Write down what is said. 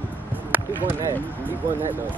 He won that. He won that though.